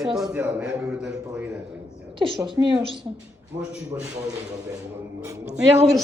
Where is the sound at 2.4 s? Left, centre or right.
Centre.